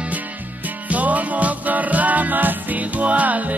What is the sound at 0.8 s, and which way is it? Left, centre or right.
Music, right.